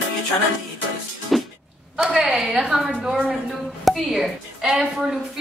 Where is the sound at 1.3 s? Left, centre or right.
Centre.